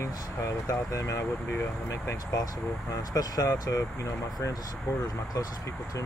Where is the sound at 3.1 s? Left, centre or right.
Left.